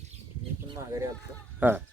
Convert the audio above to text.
मी पण माघारी आलतो. हां.